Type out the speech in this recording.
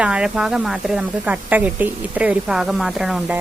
താഴെ ഭാഗം മാത്രമേ നമുക്ക് കട്ട കെട്ടി ഇത്രയൊരു ഭാഗം മാത്രമാണ് ഉണ്ടായിരുന്നത്.